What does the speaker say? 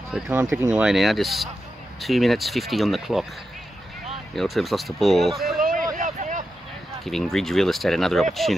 So time ticking away now, just 2 minutes 50 on the clock. The Old Firm's lost the ball, giving Bridge Real Estate another opportunity.